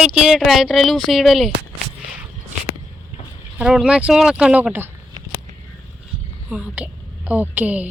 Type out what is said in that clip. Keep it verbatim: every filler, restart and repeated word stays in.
Tight ചെയ്ത് tractor loose ചെയ്തല്ലേ? Road maximum വളക്കാൻ നോക്കട്ടെ. Okay okay.